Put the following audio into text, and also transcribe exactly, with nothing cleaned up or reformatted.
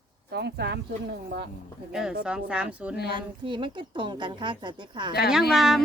สองสามศูนย์หนึ่งบ่ เออสองสามศูนย์หนึ่ง ที่มันก็ตรงกันค่ะสวัสดีค่ะ ก็ยังว่า